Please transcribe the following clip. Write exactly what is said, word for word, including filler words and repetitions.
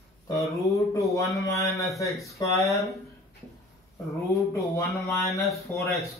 तो root one minus x square root one minus four x.